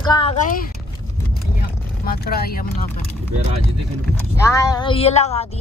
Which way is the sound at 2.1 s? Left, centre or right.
Left.